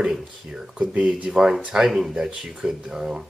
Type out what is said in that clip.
Here could be divine timing that you could